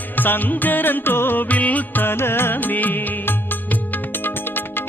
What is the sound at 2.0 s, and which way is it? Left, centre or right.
Music, left.